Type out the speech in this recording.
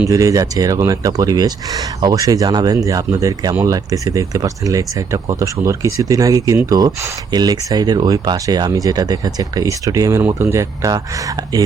জুড়িয়ে যাচ্ছে এরকম একটা পরিবেশ। অবশ্যই জানাবেন যে আপনাদের কেমন লাগতেছে। দেখতে পাচ্ছেন লেক সাইডটা কত সুন্দর। কিছুদিন আগে কিন্তু এই লেক সাইডের ওই পাশে আমি যেটা দেখাচ্ছি একটা স্টেডিয়ামের মতন যে একটা।